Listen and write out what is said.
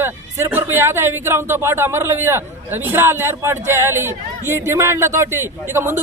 సిరిపురపు యాదయ్య విగ్రహంతో పాటు అమరుల విగ్రహాలను ఏర్పాటు చేయాలి. ఈ డిమాండ్లతోటి ఇక ముందు.